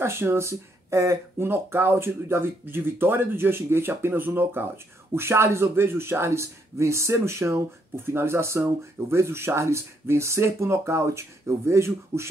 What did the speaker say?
Chance é um nocaute de vitória do Justin Gaethje, apenas um nocaute. O Charles, eu vejo o Charles vencer no chão por finalização, eu vejo o Charles vencer por nocaute, eu vejo o